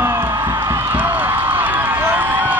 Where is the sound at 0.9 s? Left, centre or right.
Right.